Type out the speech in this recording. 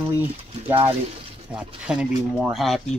Got it, and I couldn't be more happy.